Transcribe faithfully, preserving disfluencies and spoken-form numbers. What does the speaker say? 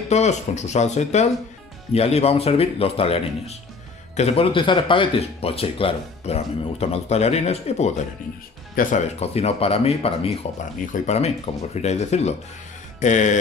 Con su salsa y tal, y allí vamos a servir los tallarines. ¿Que se pueden utilizar espaguetis? Pues sí, claro, pero a mí me gustan más los tallarines y poco tallarines. Ya sabes, cocino para mí, para mi hijo, para mi hijo y para mí, como prefiráis decirlo. Eh,